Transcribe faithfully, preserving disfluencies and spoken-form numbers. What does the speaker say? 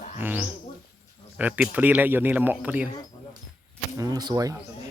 อืม เออติดพอดีเลยอยู่นี่ละเหมาะพอดีเลย อืมสวย